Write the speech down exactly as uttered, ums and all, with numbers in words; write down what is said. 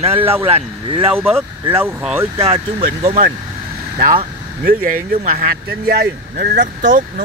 Nó lâu lành, lâu bớt, lâu khỏi cho chứng bệnh của mình. Đó, như vậy. Nhưng mà hạt chanh dây nó rất tốt. Nó.